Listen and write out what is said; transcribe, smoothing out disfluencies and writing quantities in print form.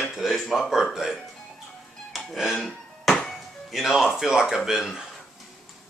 Today's my birthday. And, you know, I feel like I've been